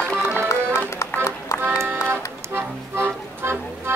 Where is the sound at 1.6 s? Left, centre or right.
Right.